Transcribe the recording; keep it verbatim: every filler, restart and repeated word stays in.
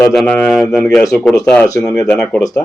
ದನ ನನಗೆ ಹಸು ಕೊಡಿಸ್ತಾ, ಹಸು ನನಗೆ ದನ ಕೊಡಿಸ್ತಾ.